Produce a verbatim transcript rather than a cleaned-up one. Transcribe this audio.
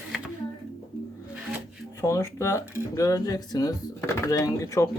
Sonuçta göreceksiniz, rengi çok.